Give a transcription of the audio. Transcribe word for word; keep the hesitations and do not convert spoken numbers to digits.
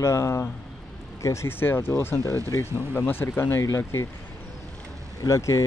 La que asiste a todo Santa Beatriz, ¿no? La más cercana y la que la que.